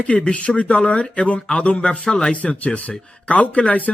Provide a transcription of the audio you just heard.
বিশ্ববিদ্যালয়ের এবং আদম ব্যবসার লাইসেন্স চেয়েছে, কাউকে লাইসেন্স।